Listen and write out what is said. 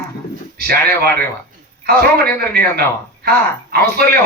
ಶಾಣೆ ಬಾಡ್ರಿ ಅವ. ಹೌದ್. ಸೋಮ ನಿಂದ್ರ ನೀ ಅಂದವ. ಅವಸರ್ಲೆ.